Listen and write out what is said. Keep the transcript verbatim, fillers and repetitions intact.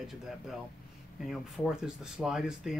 Edge of that bell. And you know, fourth is the slide is the